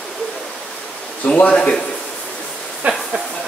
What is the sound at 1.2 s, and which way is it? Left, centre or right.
Speech, left.